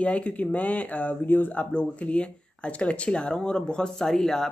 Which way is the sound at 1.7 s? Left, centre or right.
Left.